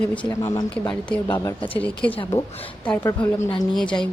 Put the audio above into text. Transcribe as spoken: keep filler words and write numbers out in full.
ভেবেছিলাম মামামকে বাড়িতে ওর বাবার কাছে রেখে যাব, তারপর ভাবলাম না, নিয়ে যাই।